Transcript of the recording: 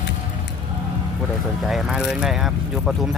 ผู้ใดสนใจมาเบิ่งได้ครับ อยู่ปทุม